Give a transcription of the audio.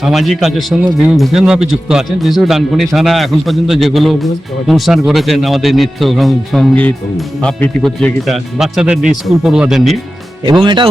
সামাজিক কাজের সঙ্গে ভীষণভাবে যুক্ত আছেন। বিশেষ করে ডানকুনি থানা এখন পর্যন্ত যেগুলো অনুষ্ঠান করেছেন, আমাদের নৃত্য, সঙ্গীত, আবৃত্তি প্রতিযোগিতা, বাচ্চাদের নিয়ে, স্কুল পড়ুয়াদের নিয়ে। এবং এটা।